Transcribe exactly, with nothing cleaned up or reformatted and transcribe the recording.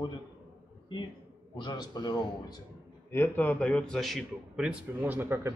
И уже располировываете. И это дает защиту. В принципе, можно как